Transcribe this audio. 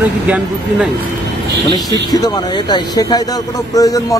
কি জ্ঞান বুদ্ধি নাই? মানে শিক্ষিত মানুষ, এটাই শেখাই দেওয়ার কোনো প্রয়োজন।